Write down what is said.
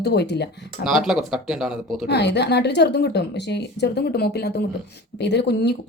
പോയിട്ടില്ല. നാട്ടിലെ കുറച്ച് കട്ടിയുണ്ടാണ് പോത്തിട്ട്. ഇത് നാട്ടിൽ ചെറുതും കിട്ടും, പക്ഷേ ചെറുതും കിട്ടും, മൂപ്പില്ലാത്തതും കിട്ടും. അപ്പോൾ ഇതൊരു കുഞ്ഞി.